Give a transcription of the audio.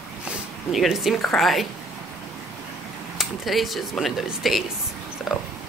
And you're gonna see me cry. And today's just one of those days. So.